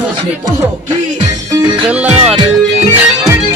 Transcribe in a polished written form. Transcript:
तेल लगा।